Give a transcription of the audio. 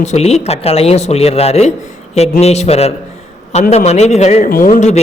சொல்லி கட்டளையும் சொல்லிடுறாரு யக்னேஸ்வரர். அந்த மனைவிகள் 3.